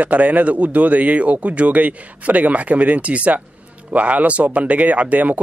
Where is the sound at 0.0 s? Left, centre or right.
Right.